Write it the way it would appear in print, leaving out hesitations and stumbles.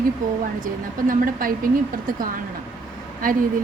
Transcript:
പോവുകയാണ് ചെയ്യുന്നത്. അപ്പം നമ്മുടെ പൈപ്പിങ് ഇപ്പുറത്ത് കാണണം. ആ രീതിയിൽ.